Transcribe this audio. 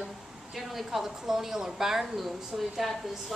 Generally called a colonial or barn loom. So we've got this